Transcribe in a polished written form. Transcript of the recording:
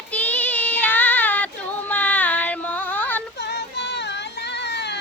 এতিয়া তোমাৰ মন।